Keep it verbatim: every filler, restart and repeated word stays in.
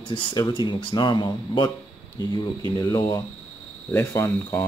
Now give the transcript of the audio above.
Notice everything looks normal, but if you look in the lower left hand corner.